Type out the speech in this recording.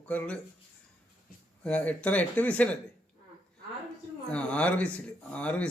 കുക്കറിൽ എത്ര, 8 വിസിലല്ലേ? 6 whistle. 6 whistle.